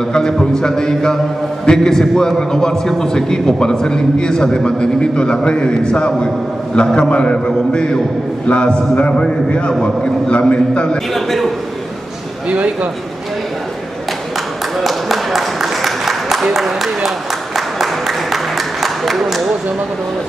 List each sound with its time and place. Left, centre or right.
0.1 s a man's voice: centre
11.1 s a man's voice: centre
12.4 s a man's voice: right
14.8 s a sound: centre